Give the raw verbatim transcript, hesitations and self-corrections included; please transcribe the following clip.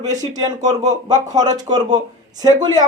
বেশি টেন করব বা খরচ করব, সেগুলি।